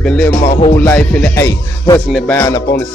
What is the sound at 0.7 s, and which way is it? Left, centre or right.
Speech, centre.